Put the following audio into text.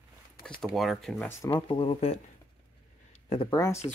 because the water can mess them up a little bit. Now the brass is